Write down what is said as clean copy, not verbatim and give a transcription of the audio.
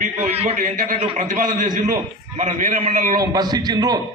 మీకు ఇంకోటి వెంకటరెడ్డి ప్రతిపాదన చేసిండ్రు, మన వేరే మండలంలో బస్సు ఇచ్చిండ్రు.